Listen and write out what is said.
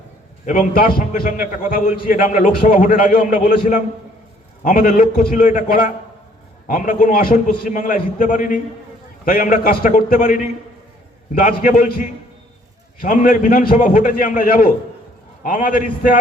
এবং তার সঙ্গে সঙ্গে একটা কথা বলছি, এটা আমরা লোকসভা ভোটের আগেও আমরা বলেছিলাম, আমাদের লক্ষ্য ছিল এটা করা। আমরা কোনো আসন পশ্চিমবাংলায় জিততে পারিনি, তাই আমরা কাজটা করতে পারিনি। কিন্তু আজকে বলছি, সামনের বিধানসভা ভোটে যে আমরা যাব, আমাদের ইশতেহার।